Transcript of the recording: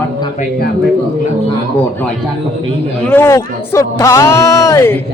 ไปจ้าไปมุงหลังคาโบสถ์หน่อยจ้าตรงนี้เลย ลูกสุดท้าย